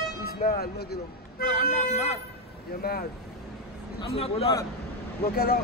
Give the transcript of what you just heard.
He's mad. Look at him. No, I'm not mad. You're mad. I'm not mad. Look at